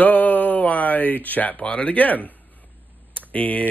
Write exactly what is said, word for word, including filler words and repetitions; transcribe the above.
So I chatbotted again. And